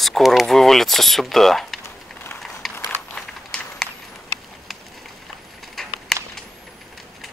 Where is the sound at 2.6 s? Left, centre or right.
Centre.